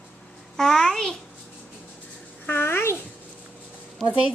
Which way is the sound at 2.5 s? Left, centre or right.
Left.